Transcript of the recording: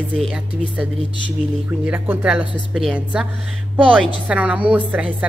E attivista dei diritti civili, quindi racconterà la sua esperienza. Poi ci sarà una mostra che sarà